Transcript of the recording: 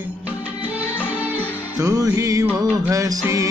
तू ही वो हसी।